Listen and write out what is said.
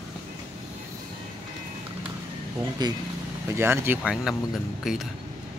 4 kg. Và giá nó chỉ khoảng 50.000 một kg thôi.